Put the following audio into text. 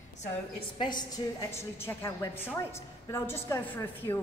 So it's best to actually check our website, but I'll just go through a few.